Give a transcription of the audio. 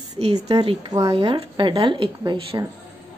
This is the required pedal equation.